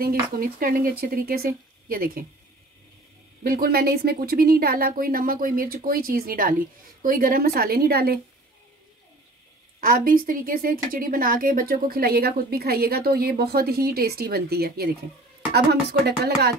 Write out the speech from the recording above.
देंगे, इसको मिक्स कर लेंगे अच्छे तरीके से। ये देखें, बिल्कुल मैंने इसमें कुछ भी नहीं डाला, कोई नमक, कोई मिर्च, कोई चीज़ नहीं डाली, कोई गरम मसाले नहीं डाले। आप भी इस तरीके से खिचड़ी बना के बच्चों को खिलाइएगा, खुद भी खाइएगा, तो ये बहुत ही टेस्टी बनती है। ये देखें, अब हम इसको ढक्कन लगा।